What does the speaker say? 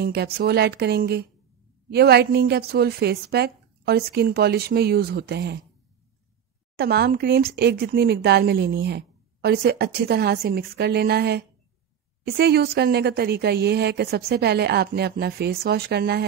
Capsule add करेंगे। ये whitening capsule face pack और स्किन पॉलिश में यूज़ होते हैं। तमाम क्रीम्स एक जितनी मिकदार में लेनी है और इसे अच्छी तरह से मिक्स कर लेना है। इसे यूज़ करने का तरीका ये है कि सबसे पहले आपने अपना फेस वॉश करना है।